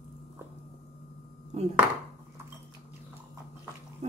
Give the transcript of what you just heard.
ഉണ്ട്.